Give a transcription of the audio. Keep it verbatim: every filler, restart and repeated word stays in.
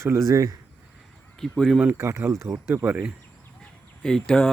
আসলে যে কি পরিমাণ কাঁঠাল ধরতে পারে এইটা।